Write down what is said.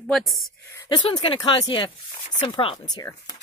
This one's going to cause you some problems here.